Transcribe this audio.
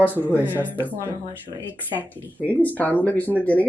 শুরু হয়েছে আস্তে আস্তে। ঘন হওয়া শুরু, এক্স্যাক্টলি। দেখেছিস টার্মগুলো কি সুন্দর জেনে।